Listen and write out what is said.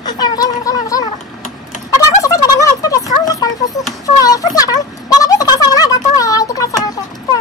Ça sent vraiment, vraiment, vraiment bon. Donc le rouge, c'est sûr qu'il va devenir un petit peu plus rose, là, comme faut s'y attendre. Mais le but, c'est que ça soit vraiment un gâteau avec des couleurs différentes, là. Pas.